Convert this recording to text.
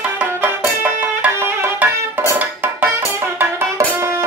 (no speech)